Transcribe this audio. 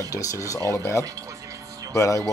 this is all about, but I will.